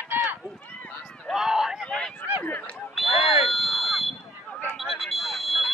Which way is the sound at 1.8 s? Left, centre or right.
Centre.